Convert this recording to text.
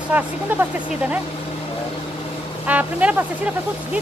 Só a segunda abastecida, né? É. A primeira abastecida foi quantos litros?